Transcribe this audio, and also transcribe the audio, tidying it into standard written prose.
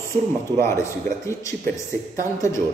Surmaturare sui graticci per 70 giorni.